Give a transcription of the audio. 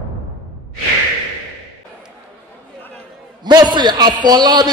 Murphy Afọlábí.